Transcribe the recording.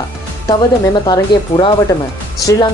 තවද මෙම තරගය පුරාවටම ශ්‍රී